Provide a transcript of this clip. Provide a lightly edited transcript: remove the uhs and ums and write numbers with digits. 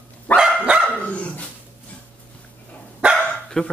Cooper.